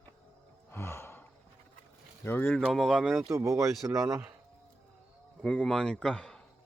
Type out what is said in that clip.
여길 넘어가면 또 뭐가 있을라나 궁금하니까.